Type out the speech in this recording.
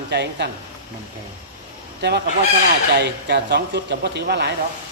ใจจังซั่น มั่นใจ แต่ว่าก็บ่ชะล่าใจ ก็สองชุดก็บ่ถือว่าหลายดอก